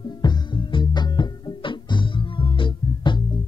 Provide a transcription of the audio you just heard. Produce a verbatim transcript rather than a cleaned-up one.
(no speech)